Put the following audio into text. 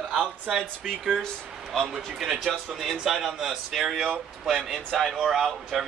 Outside speakers, which you can adjust from the inside on the stereo to play them inside or out, whichever